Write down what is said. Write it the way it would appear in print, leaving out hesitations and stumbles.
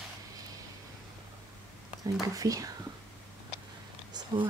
And goofy. So